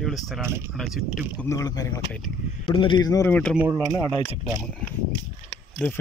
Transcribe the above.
അടിപൊളി സ്ഥലമാണ്. അവിടെ ചുറ്റും കുന്നുകളും കാര്യങ്ങളൊക്കെ ആയിട്ട്. ഇവിടുന്ന് ഒരു 200 മീറ്റർ മുകളിലാണ് അടായി ചെക്ക് ഡാം. ഇത്.